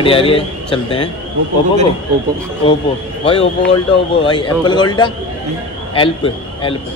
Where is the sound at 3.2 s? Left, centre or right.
Centre.